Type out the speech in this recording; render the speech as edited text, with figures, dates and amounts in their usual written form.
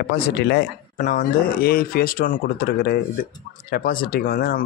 ரெபாசிட்டியில் இப்போ நான் வந்து AI face tone கொடுத்துருக்குற இது ரெபாசிட்டிக்கு வந்து நம்ம.